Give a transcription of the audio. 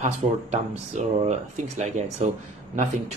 Password dumps or things like that. So nothing